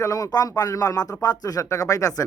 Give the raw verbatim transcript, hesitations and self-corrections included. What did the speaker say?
কোম্পানির মাল মাত্র পাঁচচল্লিশ হাজার টাকা পাইতেছেন।